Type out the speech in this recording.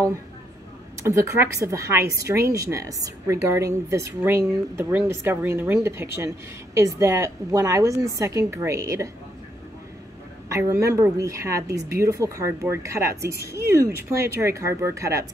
The crux of the high strangeness regarding this ring, the ring discovery and the ring depiction, is that when I was in second grade, I remember we had these beautiful cardboard cutouts, these huge planetary cardboard cutouts.